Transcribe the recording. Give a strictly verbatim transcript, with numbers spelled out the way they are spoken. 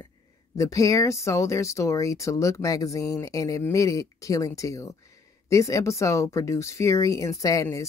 The pair sold their story to Look magazine and admitted killing Till. This episode produced fury and sadness.